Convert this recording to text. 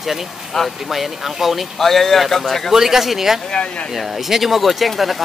Ya nih, boleh terima ya nih, angpau nih. Oh iya, ya, tambah. Boleh dikasih nih kan? Iya. Ya, isinya cuma goceng tanda.